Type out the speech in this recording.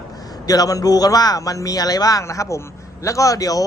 เดี๋ยวเรามาดูกันว่ามันมีอะไรบ้างนะครับผม แล้วก็เดี๋ยว